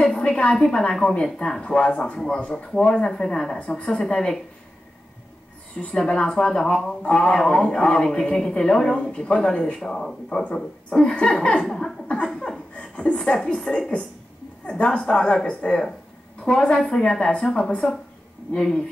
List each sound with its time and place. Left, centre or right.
0.0 s a woman's voice: centre
3.1 s a woman's voice: centre
3.5 s a woman's voice: centre
5.8 s a woman's voice: centre
12.7 s chuckle: centre
13.7 s a woman's voice: centre